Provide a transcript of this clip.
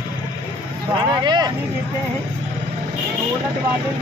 सुहाग रानी देते हैं, दौलत वाले।